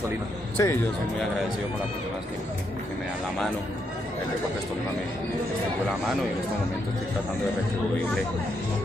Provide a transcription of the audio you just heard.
Tolima. Sí, yo soy muy agradecido con las personas que me dan la mano. El Deportes Tolima me extendió la mano y en este momento estoy tratando de retribuirle.